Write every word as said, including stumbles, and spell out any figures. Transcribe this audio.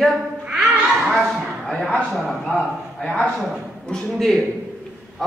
عشرة. أي عشرة، ها أي عشرة. وش ندير؟